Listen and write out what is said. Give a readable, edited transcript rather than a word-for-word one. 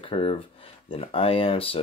curve than I am, so